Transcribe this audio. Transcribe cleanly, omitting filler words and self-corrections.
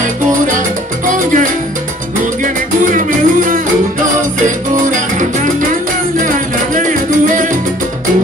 Cura. Oye, no tiene cura, me dura. No se cura. La, la, la, la, la, la, la, tú ves.